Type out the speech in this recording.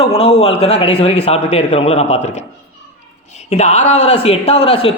உணவு வாழ்க்கை தான் கடைசி வரைக்கும் சாப்பிட்டுட்டே இருக்கிறவங்கள நான் பார்த்துருக்கேன். இந்த ஆறாவது ராசி எட்டாவது ராசியை.